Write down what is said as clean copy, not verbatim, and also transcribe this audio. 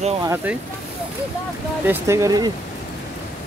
उहाँ चाहिँ। त्यस्तै गरी।